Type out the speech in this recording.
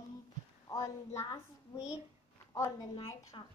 On last week on the night time.